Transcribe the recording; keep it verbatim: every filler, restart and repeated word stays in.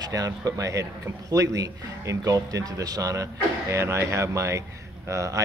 Down, put my head completely engulfed into the sauna, and I have my uh,